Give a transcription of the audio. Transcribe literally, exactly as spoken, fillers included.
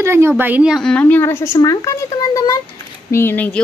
Udah nyobain yang emam yang rasa semangka nih teman-teman. Nih Neng Jio.